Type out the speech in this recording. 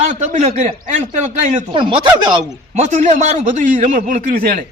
તબેલા કર્યા, એને પેલા કઈ નતું. પણ મથા દે આવું. મથું ને મારું બધું ઈ રમણ ભૂણ કર્યું છે એને.